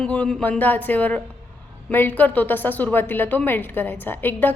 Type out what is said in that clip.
गूळ मंद आचेवर मेल्ट करतो तसा सुरुवातीला तो मेल्ट करायचा. एकदा.